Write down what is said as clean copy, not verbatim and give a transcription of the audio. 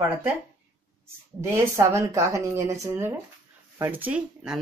பாடத்தை டே 7க்காக நீங்கள் என்ன செஞ்சுங்க, படித்து நல்லா.